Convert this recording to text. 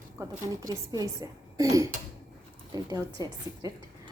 কতখানি ক্রিস্পি হয়েছে। এটা হচ্ছে সিক্রেট।